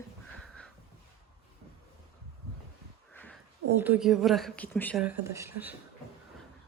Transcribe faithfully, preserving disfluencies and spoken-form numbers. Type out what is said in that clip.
Olduğu gibi bırakıp gitmişler arkadaşlar.